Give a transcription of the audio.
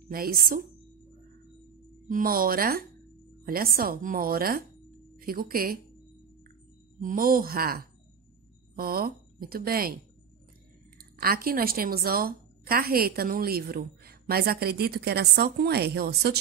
Não é isso? Mora, olha só, mora, fica o quê? Morra. Ó, muito bem. Aqui nós temos, ó, carreta no livro, mas acredito que era só com R, ó. Se eu